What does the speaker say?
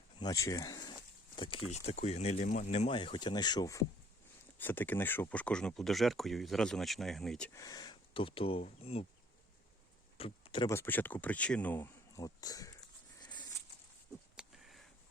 Наче такої гнилі немає, хоча знайшов. Все-таки знайшов пошкоджену плодожеркою і зразу починає гнити. Тобто, ну, треба спочатку причину. От.